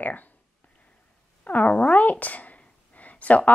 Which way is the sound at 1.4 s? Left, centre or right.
Left.